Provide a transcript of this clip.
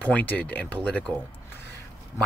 Pointed and political.